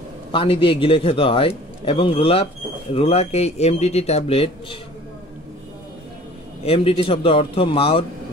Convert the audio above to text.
পানি দিয়ে গিলে খেতে হয়। এবং রোলাক এই MDT tablet, MDT শব্দ অর্থ মাউথ।